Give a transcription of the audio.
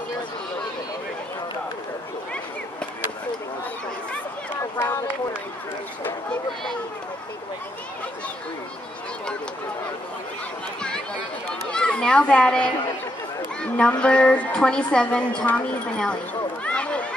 Now batting, number 27, Tommy Benelli.